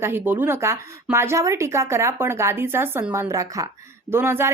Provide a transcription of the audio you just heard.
काही बोलू नका. माझ्यावर टीका करा, पण गादीचा सन्मान राखा. 2000.